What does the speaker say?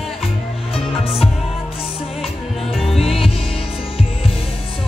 I'm sad to say love wins again. So.